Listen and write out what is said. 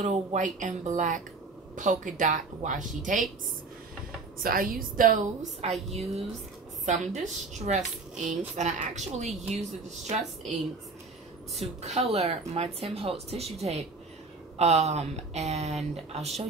Little white and black polka dot washi tapes. So I used those. I used some distress inks, and I actually used the distress inks to color my Tim Holtz tissue tape. And I'll show